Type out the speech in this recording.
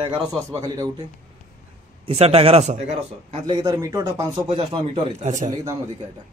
1100 ଆସବା ଖାଲି ଏଟା ଗୁଟେ। ଇ ସାର୍ଟଟା 1100? 1100। କାଏଁ ଲାଗି ତାର ମିଟରଟା 550 ଟଙ୍କା ମିଟର ଏଟା। ଆଚ୍ଛା। ହେଥିର୍ ଲାଗି ଦାମ ଅଧିକା ଏଟା।